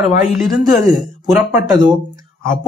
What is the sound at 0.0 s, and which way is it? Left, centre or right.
Speech, centre.